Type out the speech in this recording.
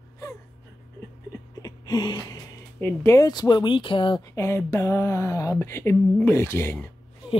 And that's what we call a Bob button.